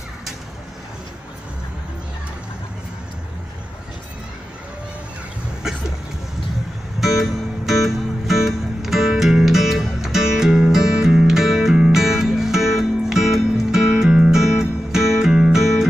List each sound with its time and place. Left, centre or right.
7.0 s music: centre